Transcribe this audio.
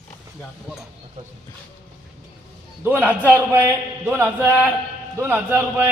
2000 रुपये, 2000, 2000 रुपये.